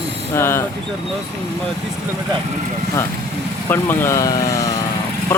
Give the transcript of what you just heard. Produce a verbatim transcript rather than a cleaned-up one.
अं, किशोर मग तीस किलोमीटर आतमध्ये जाऊ. हां, पण मग अं,